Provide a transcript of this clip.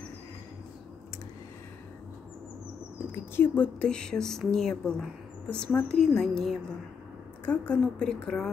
Где бы ты сейчас не был, посмотри на небо, как оно прекрасно.